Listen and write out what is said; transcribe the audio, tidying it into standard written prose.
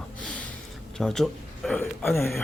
자, 아니.